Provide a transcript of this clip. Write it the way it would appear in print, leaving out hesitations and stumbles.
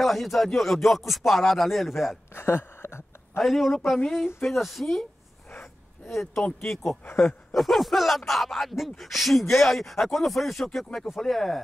Aquela risadinha, eu dei uma cusparada nele, velho. Aí ele olhou pra mim, fez assim, tontico. Eu falei, xinguei aí. Aí quando eu falei não sei o quê, como é que eu falei? É.